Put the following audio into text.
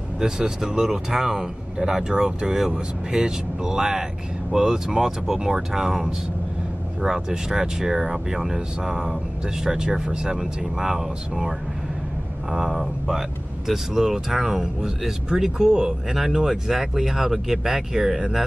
This is the little town that I drove through. It was pitch black. Well, it's multiple more towns throughout this stretch here. I'll be on this stretch here for 17 miles more. But this little town is pretty cool, and I know exactly how to get back here, and